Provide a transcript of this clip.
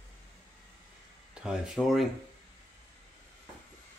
Tile flooring.